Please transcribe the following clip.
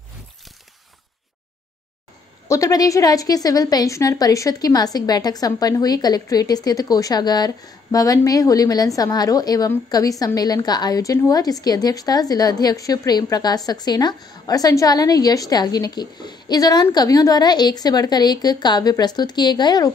उत्तर प्रदेश राजकीय civil pensioner परिषद की मासिक बैठक संपन्न हुई। कलेक्ट्रेट स्थित कोषागार भवन में होली मिलन समारोह एवं कवि सम्मेलन का आयोजन हुआ, जिसकी अध्यक्षता जिला अध्यक्ष प्रेम प्रकाश सक्सेना और संचालन यश त्यागी ने की। इस दौरान कवियों द्वारा एक से बढ़कर एक काव्य प्रस्तुत किए गए और।